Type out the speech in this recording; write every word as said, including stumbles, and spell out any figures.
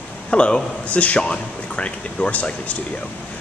Hello, this is Sean with Crank Indoor Cycling Studio.